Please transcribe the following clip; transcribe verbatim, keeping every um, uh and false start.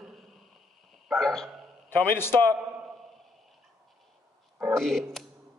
Tell me to stop.